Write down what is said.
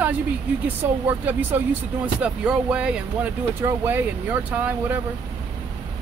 You get so worked up, you're so used to doing stuff your way and want to do it your way and your time, whatever.